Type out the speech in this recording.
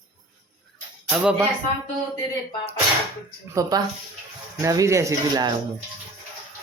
હા પપ્પા. ऐसा तो तेरे पापा को कुछ. પપ્પા, નવી રેસીપી લાવ્યો હું.